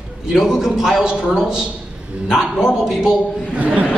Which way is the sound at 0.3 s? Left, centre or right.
Centre.